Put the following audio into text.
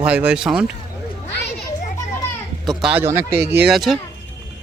ভাই ভাই সাউন্ড। তো কাজ অনেকটা এগিয়ে গেছে।